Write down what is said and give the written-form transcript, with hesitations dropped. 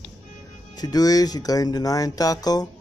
What you do is you go into Nyantaco.